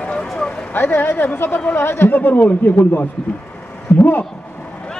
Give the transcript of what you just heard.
Hayda, hayda, Muzaffar bola, hayda. Muzaffar bola, keyin qo'lini ochib keting. Yo'q.